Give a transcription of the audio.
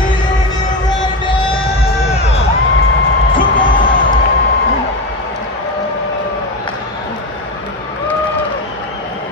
Right now! Come on!